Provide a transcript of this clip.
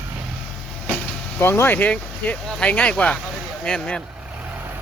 กองน้อยเทไถง่ายกว่า แม่นแม่น